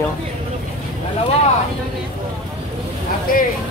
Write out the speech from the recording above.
Dalawa. Ate.